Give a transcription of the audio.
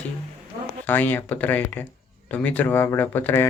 અહીંયા પતરા હેઠે. તો મિત્રો, આપણે પતરા.